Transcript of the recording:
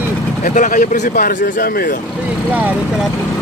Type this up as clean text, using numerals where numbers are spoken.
Esta es la calle principal, Residencia de Mida. Sí, claro, esta es la principal.